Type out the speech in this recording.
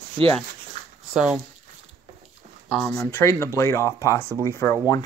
Yeah, so I'm trading the blade off possibly for a one.